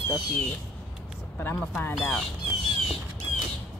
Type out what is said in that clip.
Stuff is. But I'm gonna find out.